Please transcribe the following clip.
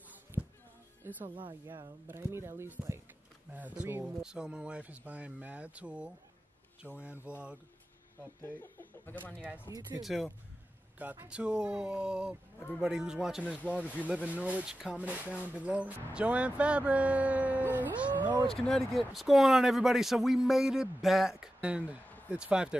It's a lot, yeah, but I need at least like three Mad Tulle. More. So my wife is buying Mad Tulle. Joann vlog update. Have a good one, you guys. You too. You too. Got the tulle. Everybody who's watching this vlog, if you live in Norwich, comment it down below. Joann Fabrics, Norwich, Connecticut. What's going on, everybody? So we made it back, and it's 5:30.